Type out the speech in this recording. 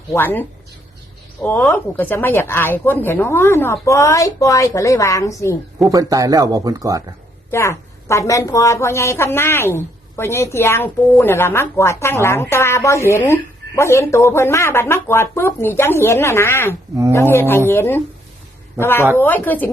ขวัญ โอ้ย กูก็จะมาอยากอายคนแท้น้อ เนาะ ปล่อย ปล่อย ก็เลยวาจั่งซี้ ผู้เพิ่นตายแล้วบ่เพิ่นกอดอะ จ้ะ ผัดแม่นพ่อใหญ่คำนาย พ่อใหญ่เทียงปู่น่ะล่ะมากอดทางหลัง แต่ว่าบ่เห็น บ่เห็นโตเพิ่นมา บัดมากอดปุ๊บนี่จังเห็นน่ะนะ อ๋อ จังเห็นให้เห็น แต่ว่า โอ้ย คือสิ